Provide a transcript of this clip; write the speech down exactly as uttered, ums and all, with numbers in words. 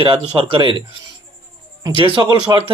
রাজ্য সরকারের। যে সকল শর্তে।